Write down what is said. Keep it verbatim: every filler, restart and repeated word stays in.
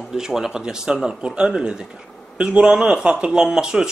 Deyir ki, "Və laqad yassarnal Qur'ana lizikr." Biz Quranı xatırlanması üçün.